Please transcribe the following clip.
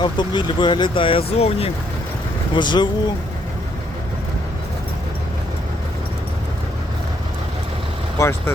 Автомобіль виглядає зовні, вживу. Бачите,